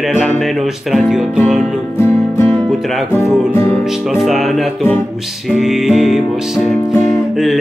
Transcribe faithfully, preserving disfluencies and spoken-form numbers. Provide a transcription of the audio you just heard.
Τρελαμένων στρατιωτών που τραγουδούν στο θάνατο που σίμωσε.